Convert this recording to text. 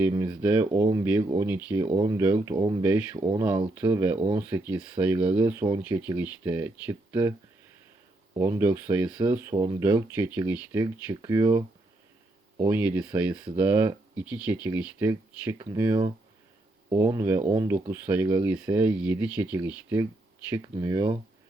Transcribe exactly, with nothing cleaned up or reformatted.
On bir, on iki, on dört, on beş, on altı ve on sekiz sayıları son çekilişte çıktı. on dört sayısı son dört çekiliştir çıkıyor. on yedi sayısı da iki çekiliştir çıkmıyor. on ve on dokuz sayıları ise yedi çekiliştir çıkmıyor.